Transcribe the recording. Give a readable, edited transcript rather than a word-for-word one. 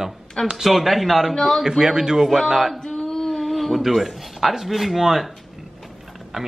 So that Hinata, if we ever do a whatnot, we'll do it. I just really want, I mean,